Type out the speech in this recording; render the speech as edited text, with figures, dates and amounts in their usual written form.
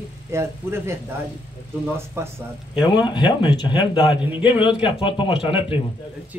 É a pura verdade do nosso passado. É uma, realmente, a realidade. Ninguém melhor do que a foto para mostrar, né, primo?